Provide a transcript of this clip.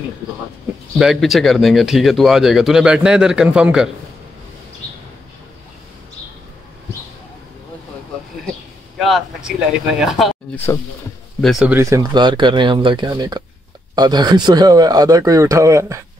Bag पीछे कर देंगे, ठीक है, तू आ जाएगा। तूने बैठना है इधर, कंफर्म कर। क्या अच्छी लाइफ है यार। जी सब बेसब्री से इंतज़ार कर रहे हैं हमजा के आने का। आधा कोई सोया हुआ है, आधा कोई उठा हुआ है।